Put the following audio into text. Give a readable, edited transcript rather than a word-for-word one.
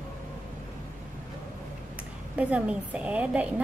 Bây giờ mình sẽ đậy nắp.